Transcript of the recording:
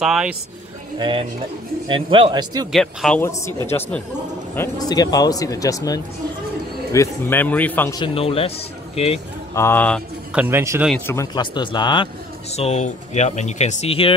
Size, and well, I still get powered seat adjustment, right? Still get powered seat adjustment with memory function, no less. Okay, conventional instrument clusters lah. So yeah, and you can see here.